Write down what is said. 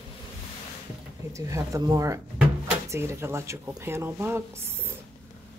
They do have the more updated electrical panel box.